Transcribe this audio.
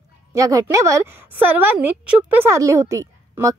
या घटनेवर सर्वांनी चुप्पी साधली होती. मग.